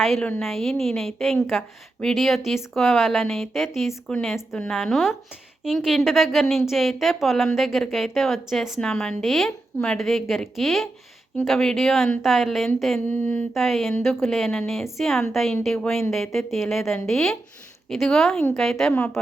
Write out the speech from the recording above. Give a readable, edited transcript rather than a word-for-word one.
కాయలు ఉన్నాయి. నేనైతే ఇంకా వీడియో తీసుకోవాలని అయితే తీసుకునేస్తున్నాను. ఇంక ఇంటి దగ్గర నుంచి అయితే పొలం దగ్గరికి అయితే వచ్చేసినామండి, మడి దగ్గరికి. ఇంకా వీడియో అంతా లెంత్ ఎంత ఎందుకు లేననేసి అంతా ఇంటికి పోయింది అయితే తీయలేదండి. ఇదిగో ఇంకైతే మా